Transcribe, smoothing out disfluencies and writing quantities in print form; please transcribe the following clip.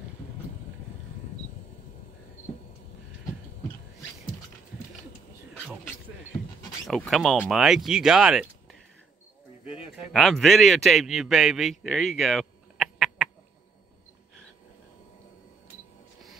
Oh, come on, Mike. You got it. Are you videotaping? I'm videotaping you, baby. There you go.